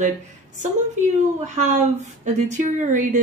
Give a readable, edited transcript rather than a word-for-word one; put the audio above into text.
Some of you have a deteriorated